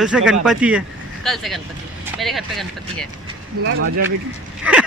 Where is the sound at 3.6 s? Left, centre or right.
Right.